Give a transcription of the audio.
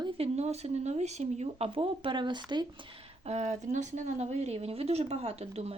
Нові відносини, нову сім'ю або перевести відносини на новий рівень. Ви дуже багато думаєте.